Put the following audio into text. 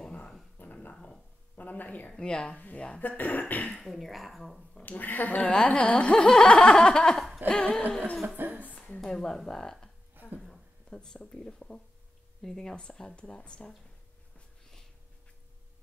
Going on when I'm not home, when I'm not here. Yeah, yeah. When you're at home. When I'm at home. I love that. That's so beautiful. Anything else to add to that stuff?